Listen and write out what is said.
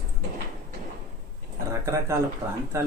రకరకాల ప్రాంతాల.